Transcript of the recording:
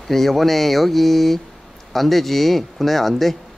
이번에 여기 안 되지. 구나야, 안 돼.